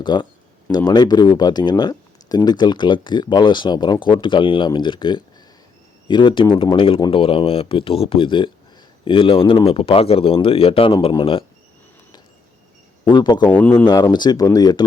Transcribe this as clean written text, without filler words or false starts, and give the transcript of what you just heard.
இந்த மனைப்பிரிவு பார்த்திங்கன்னா திண்டுக்கல் கிழக்கு பாலகிருஷ்ணாபுரம் கோர்ட்டு காலனியில் அமைஞ்சிருக்கு. 23 மனைகள் கொண்ட ஒரு அமைப்பு தொகுப்பு இது. இதில் வந்து நம்ம இப்போ பார்க்குறது வந்து 8ஆம் நம்பர் மனை. உள் பக்கம் 1ன்னு ஆரம்பித்து இப்போ வந்து 8.